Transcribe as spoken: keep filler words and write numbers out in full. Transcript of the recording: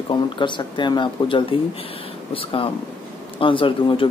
Comment कर सकते हैं, मैं आपको जल्द ही उसका आंसर दूंगा जो।